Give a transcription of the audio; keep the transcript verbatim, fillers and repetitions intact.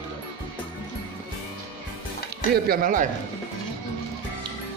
พี่เปลี่ยนมาอะไร